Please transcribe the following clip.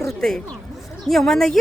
Крутий. Ні, у мене є.